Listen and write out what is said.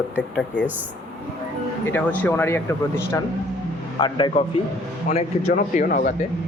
প্রত্যেকটা কেস। এটা হচ্ছে ওনারই একটা প্রতিষ্ঠান, আড্ডায় কফি, অনেক জনপ্রিয় নওগাঁতে।